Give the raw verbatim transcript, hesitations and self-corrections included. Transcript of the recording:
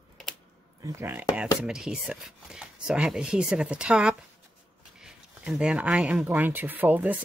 I'm going to add some adhesive. So I have adhesive at the top, and then I am going to fold this.